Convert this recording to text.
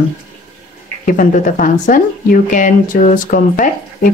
Given to the function, you can choose compact.